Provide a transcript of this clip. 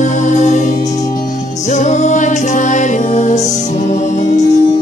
So ein kleines Wort.